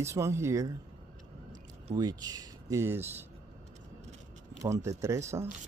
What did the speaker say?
This one here, which is Ponte Tresa.